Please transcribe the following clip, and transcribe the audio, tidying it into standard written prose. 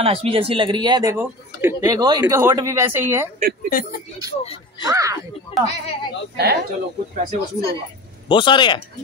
हाशमी जैसी लग रही है, देखो देखो इनके होठ भी वैसे ही है। चलो कुछ पैसे वसूल होगा। बहुत सारे हैं।